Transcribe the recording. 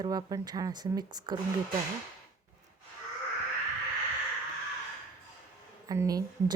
सर्व आपण छान असं मिक्स करून घेतो आहे. आणि.